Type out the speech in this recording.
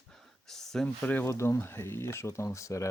З цим приводом і що там всередині.